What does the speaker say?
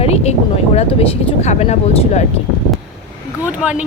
এগুলোই, ওরা তো বেশি কিছু খাবে না বলছিল আর কি। Good morning.